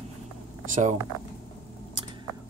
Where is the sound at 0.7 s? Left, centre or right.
Right.